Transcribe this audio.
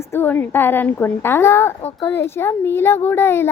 ఉంటారనుకుంటా. ఒక విషయం, మీలో కూడా ఇలా.